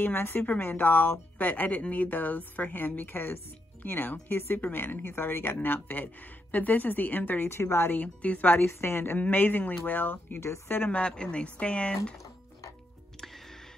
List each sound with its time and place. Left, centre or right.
0.0 s a woman's voice: left
7.4 s a woman's voice: left
7.9 s a woman's voice: left
8.6 s a woman's voice: left
10.4 s a woman's voice: left
10.8 s speech: left